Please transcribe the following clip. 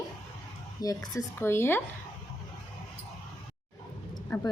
X square. அப்போ.